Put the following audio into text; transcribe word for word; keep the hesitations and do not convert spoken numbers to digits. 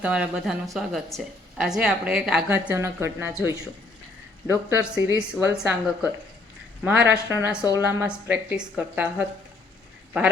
તમારા બધાનું સ્વાગત છે. આજે આપણે એક આઘાતજનક ઘટના જોઈશું. ડૉક્ટર શિરીષ વલસાંગકર મહારાષ્ટ્રના સોલામાં પ્રેક્ટિસ કરતા હતા. ભારત.